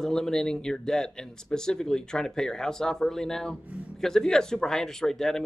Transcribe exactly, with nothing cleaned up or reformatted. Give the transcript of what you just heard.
Eliminating your debt and specifically trying to pay your house off early now, because if you got super high interest rate debt, I mean,